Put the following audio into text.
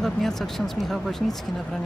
Dnia, co ksiądz Michał Woźnicki na